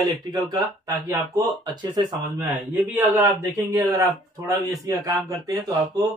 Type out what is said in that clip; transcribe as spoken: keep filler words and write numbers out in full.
Electrical का, ताकि आपको अच्छे से समझ में आए। ये भी अगर आप देखेंगे, अगर आप थोड़ा भी एसी का काम करते हैं तो आपको।